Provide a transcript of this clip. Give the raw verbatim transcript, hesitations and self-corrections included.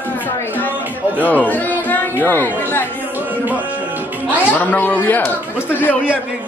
Sorry. Yo, yo. Let them know where we at. What's the deal? We at Big